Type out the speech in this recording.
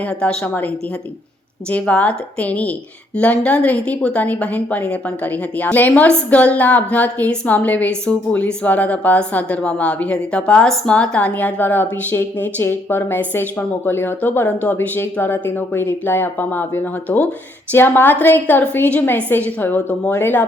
હતાશામાં રહેતી હતી, જે વાત તેણીએ લંડન રહેતી પોતાની બહેનપણીને પણ કરી હતી. ગ્લેમરસ ગર્લના આપઘાત કેસ મામલે વેસુ પોલીસ દ્વારા તપાસ હાથ ધરવામાં આવી હતી. તપાસમાં તાનિયા દ્વારા અભિષેકને ચેટ પર મેસેજ પણ મોકલ્યો હતો, પરંતુ અભિષેક દ્વારા તેનો કોઈ રિપ્લાય આપવામાં આવ્યો ન હતો, જ્યાં માત્ર એક તરફી જ મેસેજ થયો હતો. મોડેલ.